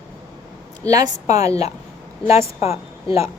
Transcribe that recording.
La Spalla, La Spalla.